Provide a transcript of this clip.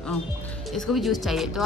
इसको भी जूस चाहिए। तो।